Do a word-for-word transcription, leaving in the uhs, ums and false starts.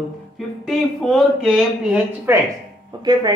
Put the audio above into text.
fifty four K M P H friends. Okay friends.